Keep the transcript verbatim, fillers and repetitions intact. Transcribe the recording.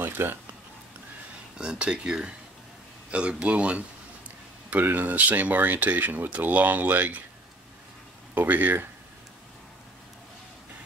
Like that. And then take your other blue one, put it in the same orientation with the long leg over here.